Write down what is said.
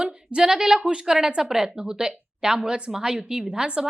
जनतेला खुश करण्याचा प्रयत्न होतोय. त्यामुळेच महायुती विधानसभा.